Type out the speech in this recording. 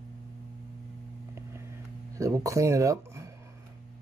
So we'll clean it up.